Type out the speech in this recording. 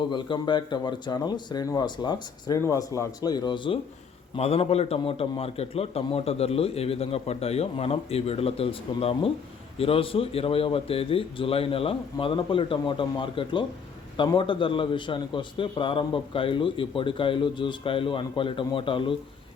Welcome back to our channel Srinivas vlogs. Srinivas లాక్స్లో ఈరోజు Madanapalle tomato మార్కెట్లో tomato ధరలు ఏ విధంగా పడ్డాయో మనం ఈ వీడియోలో తెలుసుకుందాము. ఈరోజు 20వ తేదీ జూలై నెల. మదనపల్లి టమోటా మార్కెట్లో టమోటా ధరల విషయానికి వస్తే ప్రారంభ కాయలు, ఈ పొడికాయలు, జ్యూస్ కాయలు, అన్క్వాలిటీ టమోటాలు.